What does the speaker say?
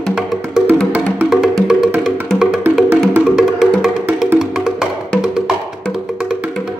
(no speech)